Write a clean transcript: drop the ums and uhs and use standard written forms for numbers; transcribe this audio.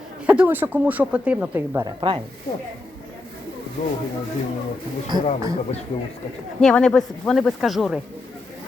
Я думаю, що кому що потрібно, то і бере, правильно? Довгими зимніми вечорами кабачки лускать. Ні, вони без кожури.